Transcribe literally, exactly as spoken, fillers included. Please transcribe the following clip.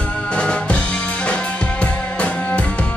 (no speech)